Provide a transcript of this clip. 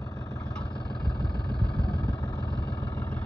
(no speech)